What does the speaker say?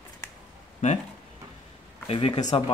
Né? Aí vem com essa